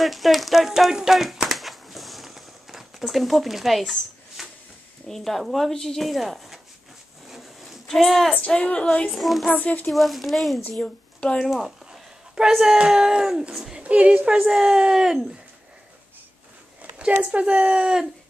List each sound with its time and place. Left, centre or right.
0.0 s a sound: centre
5.0 s speech: centre
7.2 s a sound: centre
7.8 s speech: centre
8.5 s speech: centre
9.1 s speech: centre
9.5 s speech: left
9.8 s speech: centre
10.8 s speech: centre
11.4 s speech: centre
13.7 s speech: right
17.0 s speech: centre